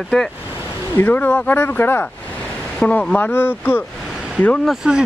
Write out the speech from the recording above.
ていろいろ分かれるから、この丸くいろんな筋。